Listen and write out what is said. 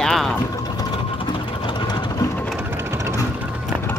Arm.